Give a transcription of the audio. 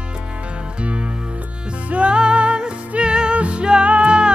The sun still shines.